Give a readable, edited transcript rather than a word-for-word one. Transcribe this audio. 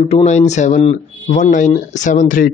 297 1973।